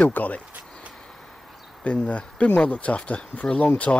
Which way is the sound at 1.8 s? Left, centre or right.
Left.